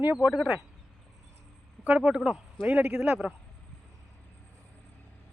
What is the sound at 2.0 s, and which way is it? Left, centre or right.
A man's voice, centre.